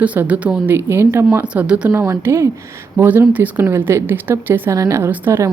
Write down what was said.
సర్దుతూ ఉంది. ఏంటమ్మా సర్దుతున్నావంటే భోజనం తీసుకుని వెళ్తే డిస్టర్బ్ చేశానని అరుస్తారేమో.